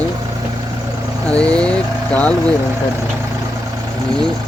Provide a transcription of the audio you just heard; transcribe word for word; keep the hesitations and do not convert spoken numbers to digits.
अरे काल भैरव करणे आणि.